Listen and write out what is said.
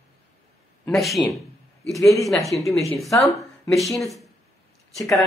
Machine. It varies machine to machine. Some machines چھِ کران۔